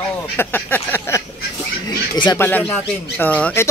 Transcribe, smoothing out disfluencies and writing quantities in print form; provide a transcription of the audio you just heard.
Isa pa lang. Natin. Ito.